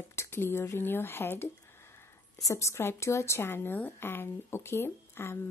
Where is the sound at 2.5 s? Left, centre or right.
Left.